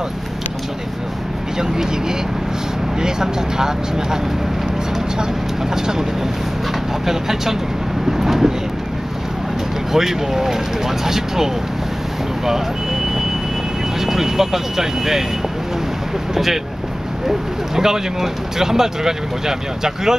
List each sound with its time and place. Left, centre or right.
1.6 s speech: centre
7.1 s speech: centre
8.2 s vehicle: centre
9.9 s speech: centre
13.9 s speech: centre
17.3 s speech: centre